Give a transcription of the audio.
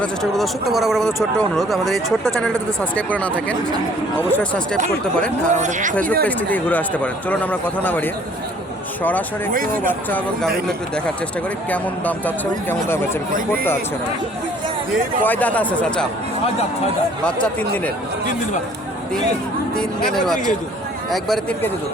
চেষ্টা করবো দর্শক। তো বরাবর মতো ছোট্ট অনুরোধ, আমাদের এই ছোট্ট চ্যানেলটা যদি সাবস্ক্রাইব করে না থাকেন অবশ্যই সাবস্ক্রাইব করতে পারেন, আর আমাদের ফেসবুক পেজটিতে ঘুরে আসতে পারেন। চলুন আমরা কথা না বাড়িয়ে সরাসরি একটু বাচ্চা এবং গাভীগুলো একটু দেখার চেষ্টা করি, কেমন দাম চাচ্ছে এবং কেমন দাম বেচে বিক্রি করতে যাচ্ছে না। কয় দাঁত আছে চাচা? বাচ্চা 3 দিনের। 3 দিনের বাচ্চা, একবারে 3 কেজি দুধ।